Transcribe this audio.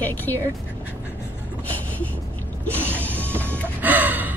Kick here.